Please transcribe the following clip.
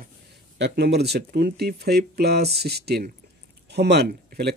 এক নম্বৰ দিছে 25 প্লাছ 16 সমান, এইফালে।